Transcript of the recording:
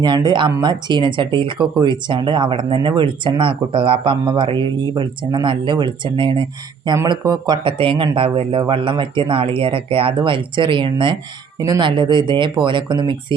ഞാണ്ട് അമ്മ ചീനച്ചട്ടിയിലേക്കൊക്കെ ഒഴിച്ചാണ്ട് അവിടെ നിന്ന് തന്നെ വെളിച്ചെണ്ണ ആക്കൂട്ടോ. അപ്പം അമ്മ പറയും, ഈ വെളിച്ചെണ്ണ നല്ല വെളിച്ചെണ്ണയാണ്, നമ്മളിപ്പോൾ കൊട്ടത്തേങ്ങ ഉണ്ടാവുമല്ലോ, വെള്ളം വറ്റിയ നാളികേരമൊക്കെ, അത് വലിച്ചെറിയണ ഇതിനും നല്ലത് ഇതേപോലെയൊക്കെ ഒന്ന് മിക്സി.